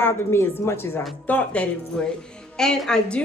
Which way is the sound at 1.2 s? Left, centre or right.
Left.